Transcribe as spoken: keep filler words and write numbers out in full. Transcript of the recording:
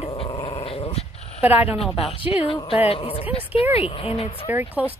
But I don't know about you, but it's kind of scary, and it's very close.